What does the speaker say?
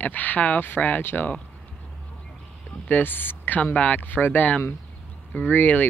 Of how fragile this comeback for them really